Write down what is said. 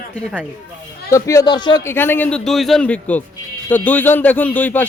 35। তো প্রিয় দর্শক, এখানে কিন্তু দুইজন ভিক্ষুক। তো দুইজন দেখুন দুই পাশে।